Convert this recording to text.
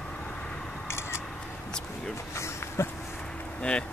That's pretty good. Yeah.